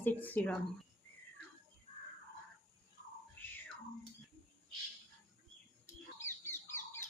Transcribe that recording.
Acid serum.